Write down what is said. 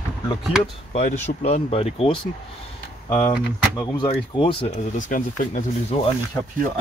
Blockiert, beide Schubladen, beide großen. Warum sage ich große? Also das Ganze fängt natürlich so an, ich habe hier